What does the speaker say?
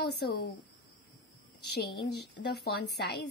Also change the font size.